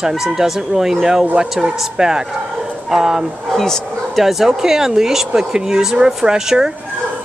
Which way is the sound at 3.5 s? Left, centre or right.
Centre.